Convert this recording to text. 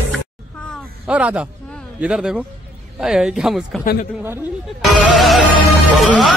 हाँ। और राधा इधर देखो, अरे क्या मुस्कान है तुम्हारी।